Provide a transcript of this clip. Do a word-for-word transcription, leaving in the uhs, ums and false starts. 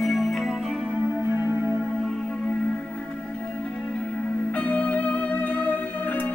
(no speech)